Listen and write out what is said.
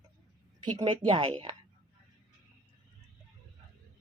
พริกเม็ดใหญ่ค่ะ